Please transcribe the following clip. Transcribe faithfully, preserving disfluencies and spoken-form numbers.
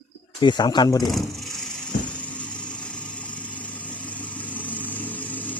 ปีสามคันพอดี